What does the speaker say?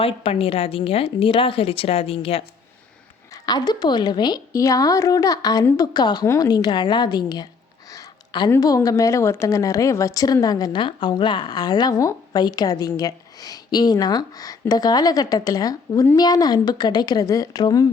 Avoid பண்ணிடாதீங்க, நிராகரிச்சிடாதீங்க. அது போலவே யாரோட அன்புக்காகவும் நீங்கள் அழாதீங்க. அன்பு உங்கள் மேலே ஒருத்தங்க நிறைய வச்சுருந்தாங்கன்னா அவங்கள அழவும் வைக்காதீங்க. ஏன்னா இந்த காலகட்டத்தில் உண்மையான அன்பு கிடைக்கிறது ரொம்ப.